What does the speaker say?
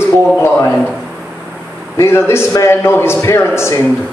Born blind? Neither this man nor his parents sinned,